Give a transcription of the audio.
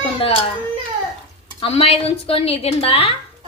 ఉందా? అమ్మాయి ఉంచుకొని నీ తిందా?